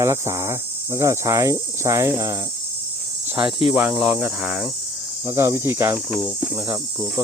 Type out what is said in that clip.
รักษาแล้วก็ใช้ที่วางรองกระถาง แล้วก็วิธีการปลูกนะครับ ปลูกก็